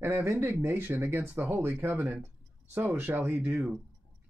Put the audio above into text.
and have indignation against the holy covenant. So shall he do.